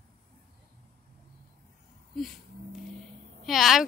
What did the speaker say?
Yeah, I've